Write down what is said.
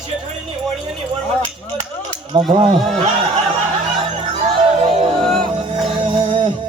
શેઠાણીની વાણીની વણવટી. બાબા.